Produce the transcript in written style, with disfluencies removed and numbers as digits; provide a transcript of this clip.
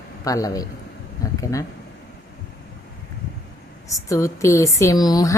పల్లవి. ఓకేనా? స్తుతి సింహ.